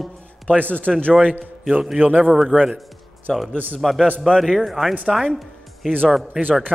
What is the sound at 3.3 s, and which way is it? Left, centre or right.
Speech, centre.